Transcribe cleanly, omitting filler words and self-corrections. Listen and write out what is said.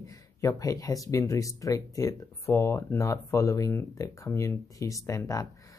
Your page has been restricted for not following the community standard.